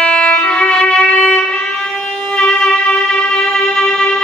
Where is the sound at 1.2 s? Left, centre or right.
Centre.